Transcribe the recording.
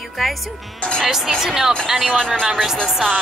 You guys soon. I just need to know if anyone remembers this song.